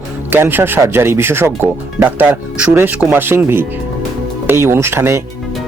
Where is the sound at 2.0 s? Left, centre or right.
Right.